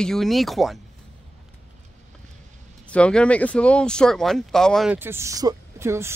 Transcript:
Unique one. So I'm going to make this a little short one, but I wanted to